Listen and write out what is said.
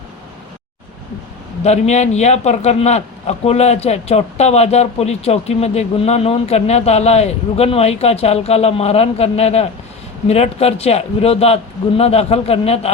दरम्यान या प्रकरणात अकोल्याच्या चौट्टा बाजार पोलीस चौकीमध्ये गुन्हा नोंद करण्यात आला आहे. रुग्णवाहिका चालकाला मारहाण करणाऱ्या मिरटकरच्या विरोधात गुन्हा दाखल करण्यात.